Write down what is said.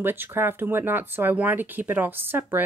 Witchcraft and whatnot, so I wanted to keep it all separate.